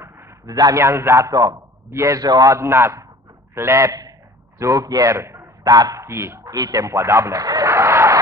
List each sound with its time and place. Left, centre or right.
0.5 s a man's voice: right
0.8 s a man's voice: right
5.7 s a man's voice: right
6.0 s speech: right
6.5 s a man's voice: right